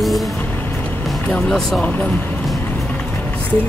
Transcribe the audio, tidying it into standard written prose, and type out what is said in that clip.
Bil, gamla Saaben. Still.